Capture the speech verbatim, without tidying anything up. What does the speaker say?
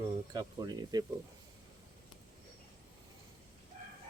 কাপড়িয়ে দেব।